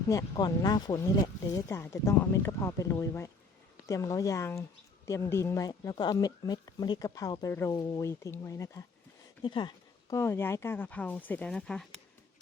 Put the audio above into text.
เนี่ยก่อนหน้าฝนนี่แหละเดี๋ยวยายจ๋าจะต้องเอาเม็ดกะเพราไปโรยไว้ เตรียมล้อยาง เตรียมดินไว้ แล้วก็เอาเมล็ดกะเพราไปโรยทิ้งไว้นะคะ นี่ค่ะ ก็ย้ายก้ากะเพราเสร็จแล้วนะคะ